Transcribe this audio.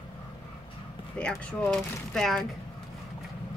The actual bag.